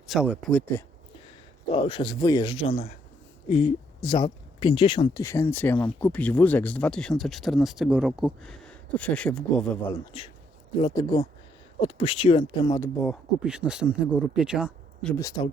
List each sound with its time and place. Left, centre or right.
0.1 s speech: centre
1.7 s speech: centre
10.1 s speech: left; by 15.1 s centre
15.2 s speech: centre